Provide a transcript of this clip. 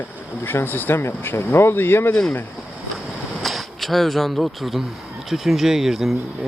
Düşen sistem yapmışlar. Ne oldu, yiyemedin mi? Çay ocağında oturdum. Tütüncüye girdim.